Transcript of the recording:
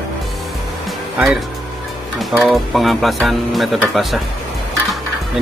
Air atau pengamplasan metode basah.